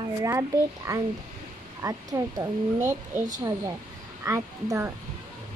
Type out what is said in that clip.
Rabbit and a turtle met each other at the